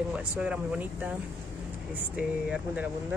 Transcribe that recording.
Lengua de suegra muy bonita. Este árbol de la abundancia.